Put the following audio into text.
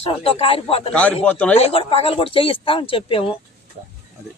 కారిపోతున్నాయి. కారిపోతున్నాయి. అవి కూడా పగలు కూడా చేయిస్తామని చెప్పాము. అది.